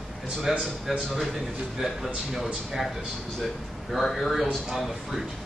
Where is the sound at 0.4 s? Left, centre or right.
Centre.